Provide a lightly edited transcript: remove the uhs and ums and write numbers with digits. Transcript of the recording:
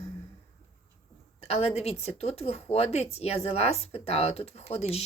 Але дивіться, тут виходить, я за вас питала, тут виходить.